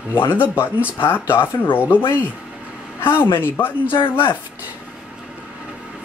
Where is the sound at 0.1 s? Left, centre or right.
Left.